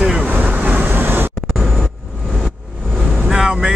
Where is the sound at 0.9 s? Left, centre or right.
Right.